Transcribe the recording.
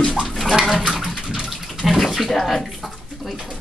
And the two dogs. We